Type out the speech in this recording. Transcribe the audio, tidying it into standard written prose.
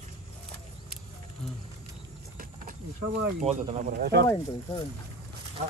সবাই। বল যেতে না পারে। সবাই সবাই।